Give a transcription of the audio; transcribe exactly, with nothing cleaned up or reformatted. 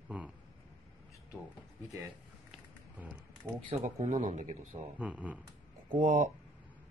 うん。ちょっと見て。大きさがこんななんだけどさ、うんうん。ここは。